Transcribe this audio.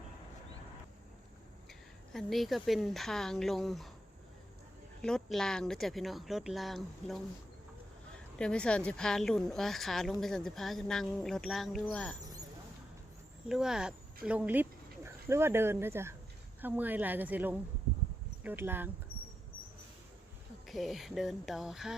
อันนี้ก็เป็นทางลง รถรางนะจ๊ะพี่น้องรถรางลง เดี๋ยวแม่สอนจะพาลุ่นว่าขาลงแม่สอนจะพานั่งรถรางหรือว่า ลงลิฟต์หรือว่าเดินนะจ๊ะถ้าเมื่อยหลายก็สิลง รถราง โอเค เดินต่อค่ะ